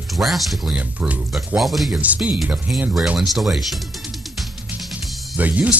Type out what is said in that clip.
Drastically improve the quality and speed of handrail installation. The use